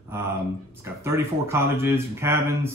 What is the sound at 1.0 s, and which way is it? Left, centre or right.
Speech, centre.